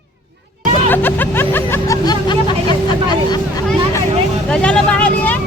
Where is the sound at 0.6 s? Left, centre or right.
Centre.